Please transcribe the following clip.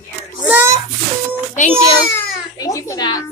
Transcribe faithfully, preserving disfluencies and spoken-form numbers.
Thank you. Thank you for that.